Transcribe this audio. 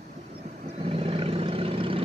(no speech)